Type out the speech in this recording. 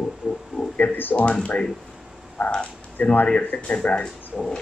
get this on by January or February. So.